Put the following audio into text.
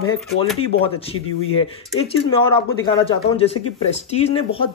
है, क्वालिटी बहुत अच्छी दी हुई है। एक चीज़ मैं और आपको दिखाना चाहता हूँ, जैसे कि प्रेस्टीज ने बहुत